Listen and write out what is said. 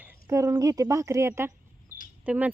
करून घेते भाकरी आता. तर.